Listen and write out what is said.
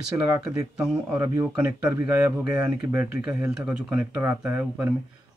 से लगा के देखता हूँ। और अभी वो कनेक्टर भी गायब हो गया, यानी कि बैटरी का हेल्थ का जो कनेक्टर आता है ऊपर में।